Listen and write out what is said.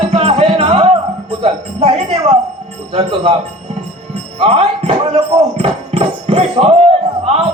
आहे ना, उचल. नाही देवा. उचलतो साहेब काय? देवा नको. हो.